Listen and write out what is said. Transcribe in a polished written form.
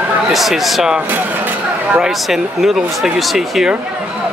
This is rice and noodles that you see here.